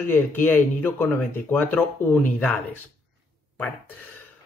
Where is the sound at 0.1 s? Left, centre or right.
Left.